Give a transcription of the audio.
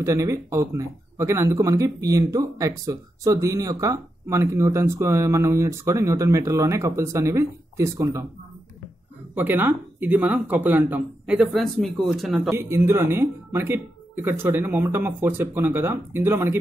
అనేవి అవుతున్నాయి. ఓకేనా? అందుకు మనకి P into X. So దీని యొక్క మనకి న్యూటన్స్ మన యూనిట్స్ కూడా న్యూటన్ మీటర్లోనే కపుల్స్ అనేవి తీసుకుంటాం. ఓకేనా? ఇది మనం కపుల్ అంటాం. అయితే ఫ్రెండ్స్ మీకు చిన్న ఇందులోని మనకి ఇక్కడ చూడండి momentum of force చెప్పుకున్నాం కదా, ఇందులో మనకి.